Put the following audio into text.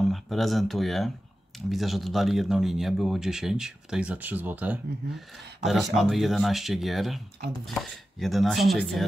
Prezentuje. Widzę, że dodali jedną linię. Było 10 w tej za 3 zł. Teraz mamy 11 gier. Odwróć. 11 gier.